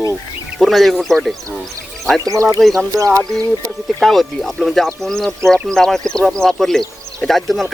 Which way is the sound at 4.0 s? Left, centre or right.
Centre.